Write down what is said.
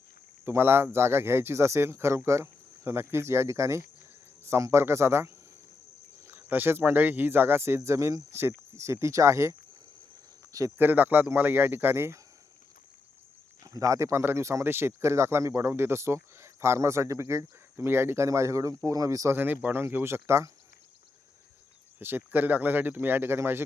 तुम्हाला जागा घ्यायचीच असेल खरोखर तर नक्कीच या ठिकाणी संपर्क साधा. तसेच मंडळी, ही जागा शेतजमीन शेतीची आहे. शेतकरी दाखला तुम्हाला या ठिकाणी 10 ते 15 दिवसामध्ये शेतकरी दाखला मी बनवून देत असतो. फार्मर सर्टिफिकेट तुम्ही या ठिकाणी माझ्याकडून पूर्ण विश्वासाने बनवून घेऊ शकता. शेतकरी दाखल्यासाठी तुम्ही या ठिकाणी माझ्याशी.